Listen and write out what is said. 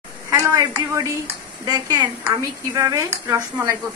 Hello everybody, দেখেন আমি কিভাবে রসমালাই।